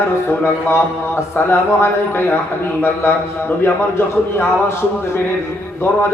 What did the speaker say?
রাসূলুল্লাহ, আসসালামু আলাইকা ইয়া হাবিবাল্লাহ। নবী আমার যখনই আওয়াজ শুনতে পেলেন, দরজা।